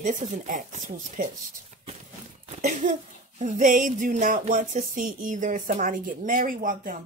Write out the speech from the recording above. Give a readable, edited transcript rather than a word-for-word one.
This is an ex who's pissed. They do not want to see either somebody get married, walk down.